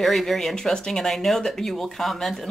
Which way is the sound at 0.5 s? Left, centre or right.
Centre.